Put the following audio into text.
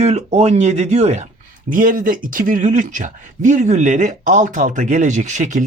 17 diyor ya. Diğeri de 2,3 ya. Virgülleri alt alta gelecek şekilde.